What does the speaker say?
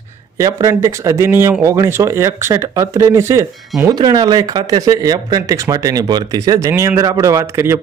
Apprentice અધિનિયમ 1961 અત્રેની છે મુદ્રણાલય ખાતે છે એપ્રેન્ટિસ માટેની ભરતી છે. જેની અંદર આપણે વાત કરીએ.